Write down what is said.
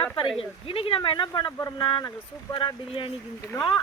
இன்னைக்கு நம்ம என்ன பண்ண போறோம்னா, நாங்கள் சூப்பராக பிரியாணி கிண்டணும்.